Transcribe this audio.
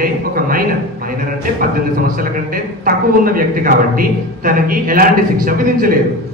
ఒక minor, minor అంటే 18 సంవత్సరాల కంటే తక్కువ ఉన్న వ్యక్తి కాబట్టి తనకి ఎలాంటి శిక్ష విధించలేదు.